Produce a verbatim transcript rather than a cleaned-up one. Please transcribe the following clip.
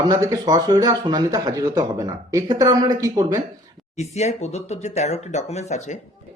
আপনাদেরকে সরাসরি আর শুনানিতে হাজির হতে হবে না। এক্ষেত্রে আপনারা কি করবেন, ইসিআই প্রদত্ত যে তেরোটি ডকুমেন্টস আছে।